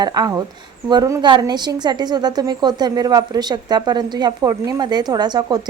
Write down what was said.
आहोत. वरून गार्निशिंगसाठी सुद्धा तुम्ही कोथिंबीर वापरू शकता, परंतु ह्या फोडणीमध्ये थोडासा कोथिंबीर.